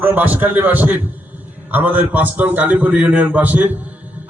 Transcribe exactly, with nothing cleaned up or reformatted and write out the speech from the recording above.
বাঁশখালীবাসীর, আমাদের পাঁচ নং কালীপুর ইউনিয়নবাসীর।